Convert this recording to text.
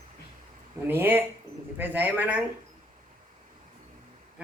วันนี้สิไปใส่มานั่ง